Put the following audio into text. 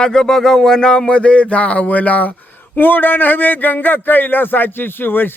बघा वनामध्ये धावला, ओढा नव्हे गंगा कैलासाची शिव.